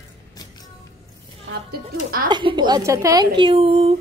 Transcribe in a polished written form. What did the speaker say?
आप तो आप अच्छा, thank you.